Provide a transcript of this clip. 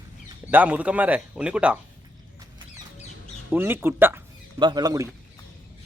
ഡാ മുതുക്കന്മാരെ, ഉണ്ണിക്കുട്ടാ, ഉണ്ണിക്കുട്ട, ബാ വെള്ളം കുടിക്കും.